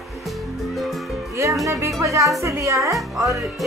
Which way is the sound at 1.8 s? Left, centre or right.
Right.